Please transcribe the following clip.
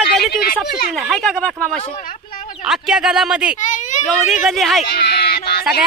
गलीत एवढी साफसुथरी नाही हाय का ग बाक मामाशी? अख्ख्या गलामध्ये एवढी गली आहे सगळ्या.